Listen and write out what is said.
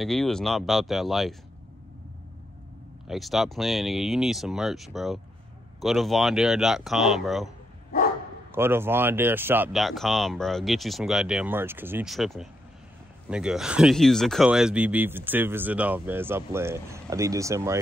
Nigga, you was not about that life. Like, stop playing, nigga. You need some merch, bro. Go to vondare.com, bro. Go to vondareshop.com, bro. Get you some goddamn merch, because you tripping. Nigga, use the code SBB for 10% off, man. Stop playing. I think this him right.